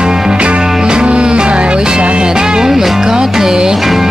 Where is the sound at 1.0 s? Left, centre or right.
Right.